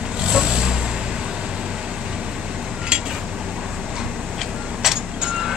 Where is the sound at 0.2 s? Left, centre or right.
Centre.